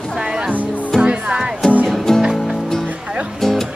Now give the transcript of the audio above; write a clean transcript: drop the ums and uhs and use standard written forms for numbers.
塞啦，塞，还有。